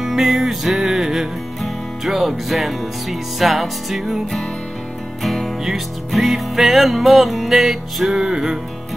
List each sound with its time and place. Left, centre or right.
0.0 s music: centre